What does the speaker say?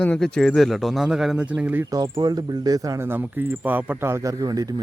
നിങ്ങൾക്ക് ചെയ്തു തരില്ല കേട്ടോ. ഒന്നാമത്തെ കാര്യം എന്ന് വെച്ചിട്ടുണ്ടെങ്കിൽ ഈ ടോപ്പ് വേൾഡ് ബിൽഡേഴ്സാണ് നമുക്ക് ഈ പാവപ്പെട്ട ആൾക്കാർക്ക് വേണ്ടിയിട്ട്.